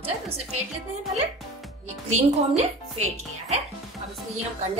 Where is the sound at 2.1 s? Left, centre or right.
Centre.